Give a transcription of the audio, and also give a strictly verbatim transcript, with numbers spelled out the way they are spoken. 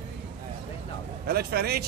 Ela é diferente?